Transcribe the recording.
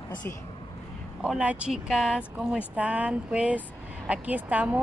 Así. Hola chicas, ¿cómo están? Pues aquí estamos.